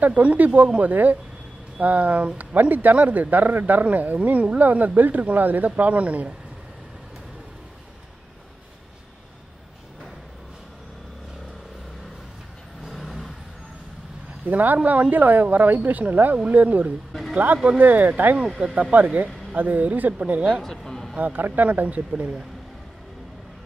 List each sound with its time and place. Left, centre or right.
0.0 s speech: right
12.8 s vehicle: centre
14.5 s speech: right
20.6 s speech: centre
21.2 s speech: right
21.6 s speech: right